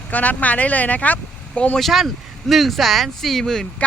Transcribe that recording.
ก็นัดมาได้เลยนะครับ โปรโมชั่น 149,000